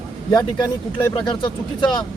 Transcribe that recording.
या ठिकाणी कुठल्याही प्रकारचा चुकीचा.